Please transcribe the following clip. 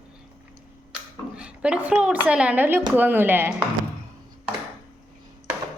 ഇപ്പൊ ഒരു ഫ്രൂട്ട്സ് അല്ലാണ്ട് ലുക്ക് വന്നൂലേ?